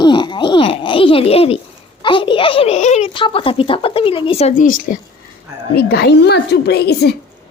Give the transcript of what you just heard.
এই হেরি হেরি হেরি হেরি হেরি, থাপা থাপি থাপা থাপি লেগেছে জিনিসটা। এই গাইমা চুপ রয়ে গেছে।